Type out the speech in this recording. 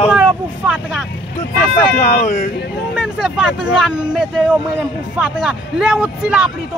Pran yo pou fatra. Tout se fatra yo ye wi. Mwen menm se fatra m mete yo mwen menm pou fatra. Lè yon ti lapli.